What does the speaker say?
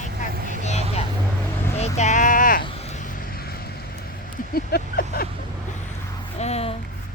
คักแน่ๆ จ้ะ นี่จ้า เออ